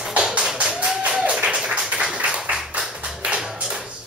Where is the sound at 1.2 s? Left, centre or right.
Right.